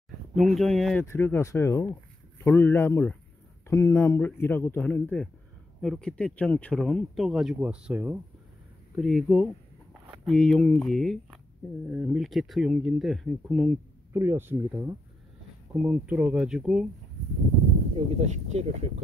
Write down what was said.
농장에 들어가서요, 돌나물, 돈나물이라고도 하는데 이렇게 떼장처럼 떠 가지고 왔어요. 그리고 이 용기, 밀키트 용기인데 구멍 뚫렸습니다. 구멍 뚫어 가지고 여기다 식재를 할 거예요.